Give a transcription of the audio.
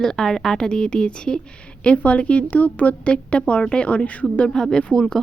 আর আটা দিয়ে দিয়েছি। এর ফলে কিন্তু প্রত্যেকটা পরোটাই অনেক সুন্দরভাবে ফুলকো।